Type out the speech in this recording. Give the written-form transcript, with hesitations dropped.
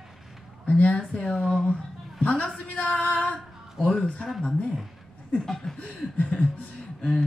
안녕하세요. 반갑습니다. 어휴, 사람 많네. 네.